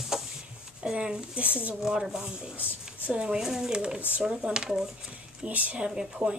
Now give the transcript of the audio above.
And then this is a water bomb base. So then what you're going to do is sort of unfold, and you should have a point.